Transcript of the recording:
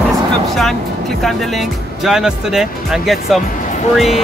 Description, click on the link, join us today and get some free.